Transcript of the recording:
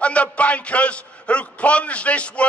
And the bankers who plunged this world.